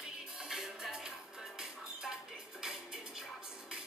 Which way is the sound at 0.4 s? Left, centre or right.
Centre.